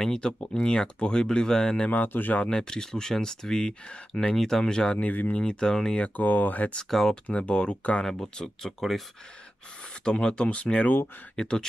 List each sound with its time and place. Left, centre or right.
0.0 s speech: centre
1.9 s speech: left
2.5 s speech: centre
4.4 s speech: centre
4.9 s speech: left
5.4 s speech: left
6.1 s speech: left
6.9 s speech: centre
7.2 s speech: left
8.0 s speech: centre
10.0 s speech: left
10.5 s speech: left